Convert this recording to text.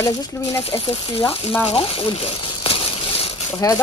على جوج لوينات أساسية، ال marron وال beige. وهذا.